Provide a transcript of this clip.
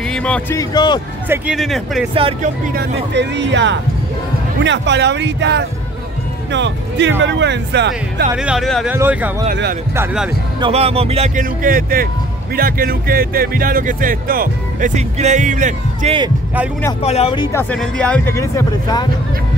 Seguimos, chicos, se quieren expresar, ¿qué opinan de este día? ¿Unas palabritas? No, tienen vergüenza. Sí. Dale, dale, dale, lo dejamos, dale, dale, dale, dale. Nos vamos, mirá qué luquete, mirá qué luquete, mirá lo que es esto. Es increíble. Che, algunas palabritas en el día de hoy, ¿te querés expresar?